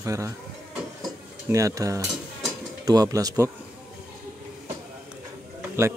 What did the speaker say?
Vera. Ini ada 12 box leg.